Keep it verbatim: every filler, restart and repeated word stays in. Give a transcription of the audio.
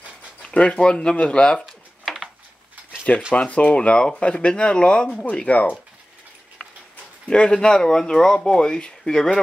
There's one of them is left. Six months old now. Has it been that long? Holy cow. There's another one. They're all boys. We got rid of